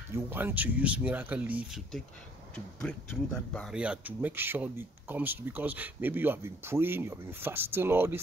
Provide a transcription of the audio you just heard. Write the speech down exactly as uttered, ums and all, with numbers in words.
You want to use miracle leaf to take to break through that barrier, to make sure it comes to, because maybe you have been praying, you have been fasting, all this.